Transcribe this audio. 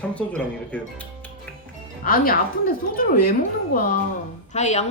참소주랑 이렇게. 아니, 아픈데 소주를 왜 먹는 거야? 다이 약.